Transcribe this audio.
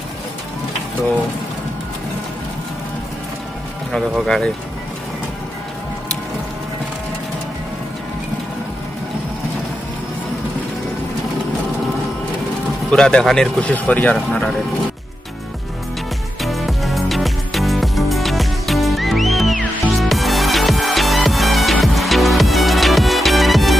তো দেখো গাড়ি। পুরা দেখানির কোশিশ করিয়ার আপনারারে।